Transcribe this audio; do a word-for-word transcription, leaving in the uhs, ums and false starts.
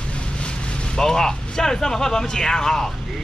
无吼，少年三百块无钱吼。